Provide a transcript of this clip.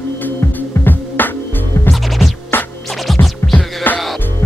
Check it out.